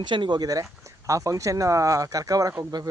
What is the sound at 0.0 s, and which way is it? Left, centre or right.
Speech, right.